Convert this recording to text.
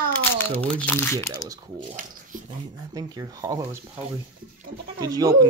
So what did you get that was cool? I think your holo is probably... Did you open